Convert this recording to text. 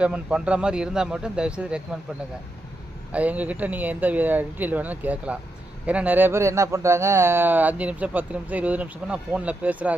Payment பண்ணுற மாதிரி இருந்தால் மட்டும் தயவுசெய்து ரெக்கமெண்ட் பண்ணுங்கள். எங்ககிட்ட நீங்கள் எந்த டீட்டெயில் வேணாலும் கேட்கலாம். ஏன்னா நிறைய பேர் என்ன பண்ணுறாங்க, 5 நிமிஷம், 10 நிமிஷம், 20 நிமிஷம்னா ஃபோனில் பேசுகிறாங்க.